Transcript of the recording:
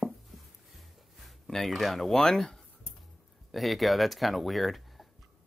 Now you're down to one. There you go, that's kind of weird.